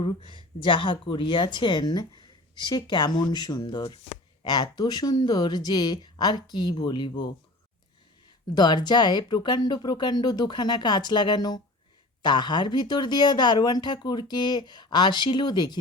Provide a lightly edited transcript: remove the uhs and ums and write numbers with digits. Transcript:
যাহা করিয়াছেন সে কেমন সুন্দর, এত সুন্দর যে আর কি বলিব। দরজায় প্রকাণ্ড প্রকাণ্ড দুখানা কাঁচ লাগানো, তাহার ভিতর দিয়া দারোয়ান ঠাকুরকে আসিল দেখি।